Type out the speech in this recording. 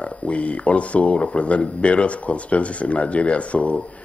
We also represent various constituencies in Nigeria, so.